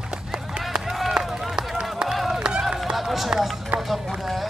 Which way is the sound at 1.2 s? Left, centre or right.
Centre.